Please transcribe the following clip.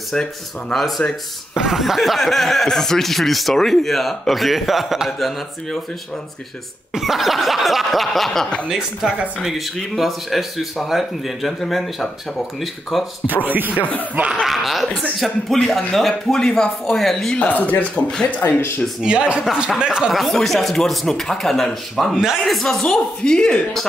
Sex, es war Analsex. Ist das wichtig für die Story? Ja. Okay. Weil dann hat sie mir auf den Schwanz geschissen. Am nächsten Tag hat sie mir geschrieben, du hast dich echt süß verhalten, wie ein Gentleman. Ich hab auch nicht gekotzt. Bro, was? Ich hatte einen Pulli an, ne? Der Pulli war vorher lila. Achso, die hat es komplett eingeschissen. Ja, ich hab es nicht gemerkt, es war dunkel. Achso, ich dachte, du hattest nur Kacke an deinem Schwanz. Nein, es war so viel.